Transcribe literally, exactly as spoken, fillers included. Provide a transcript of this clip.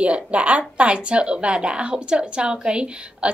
Đã tài trợ và đã hỗ trợ cho cái.